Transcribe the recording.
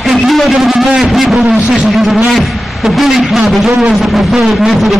If you are going to deny people the necessities of life, the billy club is always the preferred method of